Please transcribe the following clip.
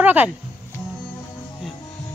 Akan.